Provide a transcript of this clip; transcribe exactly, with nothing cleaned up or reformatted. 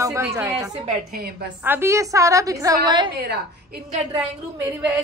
होगा जाएगा। ऐसे बैठे हैं बस। अभी ये सारा बिखरा हुआ है मेरा, इनका ड्राइंग रूम मेरी वजह।